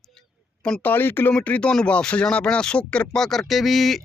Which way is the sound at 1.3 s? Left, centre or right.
Left.